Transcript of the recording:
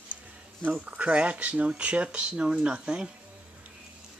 No cracks, no chips, no nothing.